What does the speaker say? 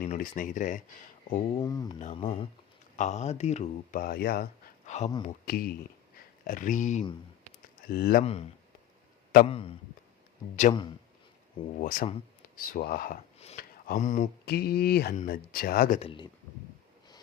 ನೋಡಿ ಸ್ನೇಹಿತರೆ, ಓಂ ನಮೋ ಆದಿರೂಪಾಯ ಹಮ್ಮುಖಿ ರೀಂ ಲಂ ತಂ ಜಂ ವಸಂ ಸ್ವಾಹ. ಅಮ್ಮುಕ್ಕಿ ಅನ್ನೋ ಜಾಗದಲ್ಲಿ.